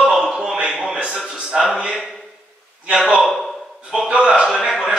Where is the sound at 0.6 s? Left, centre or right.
Right.